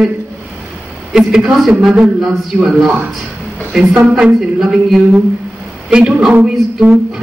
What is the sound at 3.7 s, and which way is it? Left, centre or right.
Speech, right.